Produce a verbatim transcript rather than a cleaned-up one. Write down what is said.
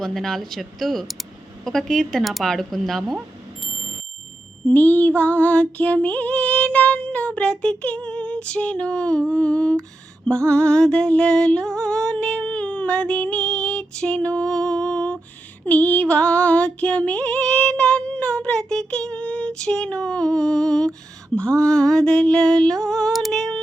వందనాలు చెప్తూ ఒక కీర్తన పాడుకుందాము. నీ వాక్యమే నన్ను బ్రతికించెను, బాధలలో నెమ్మది నీచెను. నీ వాక్యమే నన్ను బ్రతికించెను, బాధలలో.